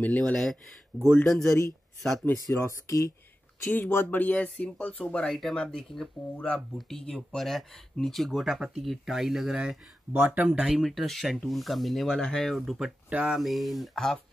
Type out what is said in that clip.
मिलने वाला है। गोल्डन जरी साथ में सिरोस्की, चीज बहुत बढ़िया है, simple sober item आप देखेंगे पूरा बूटी के ऊपर है, नीचे गोटा पत्ती की टाई लग रहा है, बॉटम 2.5 मीटर शैंटून का मिलने वाला है और दुपट्टा में हाफ।